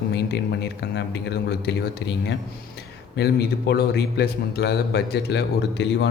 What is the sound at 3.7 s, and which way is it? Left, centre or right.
Speech, left.